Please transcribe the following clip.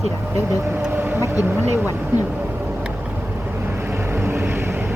สิล่ะเดึกๆมากินมันเลยอ้วน